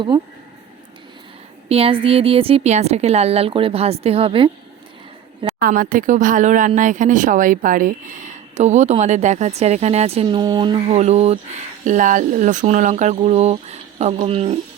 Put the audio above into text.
দেবো। পেঁয়াজ দিয়ে দিয়েছি, পেঁয়াজটাকে লাল লাল করে ভাজতে হবে। আমার থেকেও ভালো রান্না এখানে সবাই পারে, তবুও তোমাদের দেখাচ্ছি। আর এখানে আছে নুন, হলুদ, লাল শুকনো লঙ্কার গুঁড়ো।